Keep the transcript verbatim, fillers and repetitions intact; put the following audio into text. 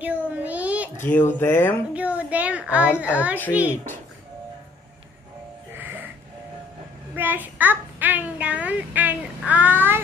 Give me Give them give them all all a treat. Brush up and down and all.